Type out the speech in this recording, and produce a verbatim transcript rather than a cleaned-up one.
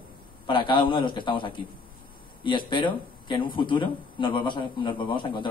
Para cada uno de los que estamos aquí. Y espero que en un futuro nos volvamos a, nos volvamos a encontrar.